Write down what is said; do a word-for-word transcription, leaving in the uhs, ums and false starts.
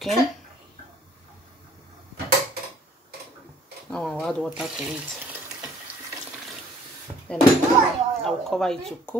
Now I will add water to it. Then I will cover it to cook.